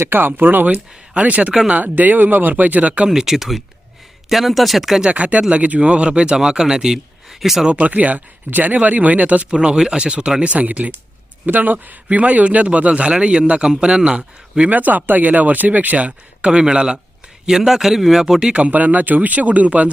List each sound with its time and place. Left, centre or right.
0.0 s speech: right
0.7 s speech: right
1.7 s speech: right
3.1 s speech: centre
5.1 s speech: right; by 7.6 s centre
7.8 s speech: right
9.5 s speech: centre; by 11.9 s right
12.0 s speech: right
14.7 s speech: right
16.5 s speech: right
18.5 s speech: right